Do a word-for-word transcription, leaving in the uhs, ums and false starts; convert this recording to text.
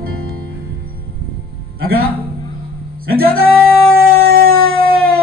Tegak. Senjata.